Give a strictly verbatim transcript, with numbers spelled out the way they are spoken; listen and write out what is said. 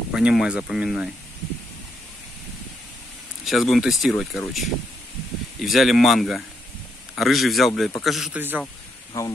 Понимай, запоминай. Сейчас будем тестировать, короче. И взяли манго. А рыжий взял, блядь, покажи, что ты взял. Говно.